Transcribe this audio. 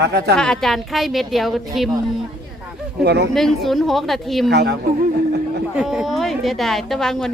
พระอาจารย์ไข่เม็ดเดียวทิม 106นะทิม ครับผม โอ้ยเสียดายแต่ว่างวด